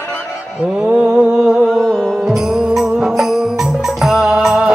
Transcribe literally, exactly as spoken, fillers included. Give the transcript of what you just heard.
ओ।